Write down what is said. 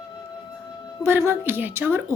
बरं, मग याच्यावर.